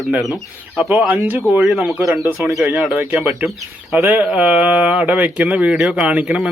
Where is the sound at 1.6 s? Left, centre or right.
Centre.